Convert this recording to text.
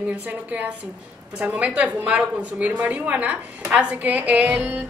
Mirceno, ¿qué hace? Pues al momento de fumar o consumir marihuana, hace que el